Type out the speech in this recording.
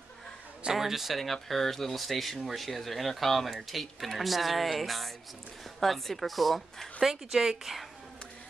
So we're just setting up her little station where she has her intercom and her tape and her scissors and knives. And That's super cool. Thank you, Jake.